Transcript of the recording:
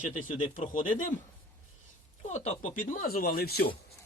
Бачите, сюди проходить дим. Отак попідмазували, все.